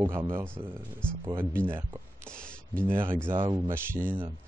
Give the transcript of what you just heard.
Programmeur, ça pourrait être binaire, quoi. Binaire, hexa ou machine.